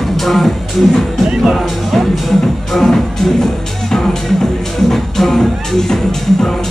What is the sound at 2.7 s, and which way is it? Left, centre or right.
Speech, centre.